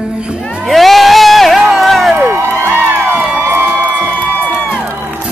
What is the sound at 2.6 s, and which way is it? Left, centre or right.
Music, right.